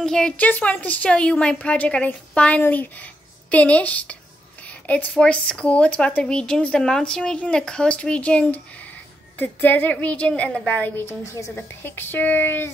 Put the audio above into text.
Here, just wanted to show you my project that I finally finished. It's for school. It's about the regions, the mountain region, the coast region, the desert region, and the valley region. Here's are the pictures.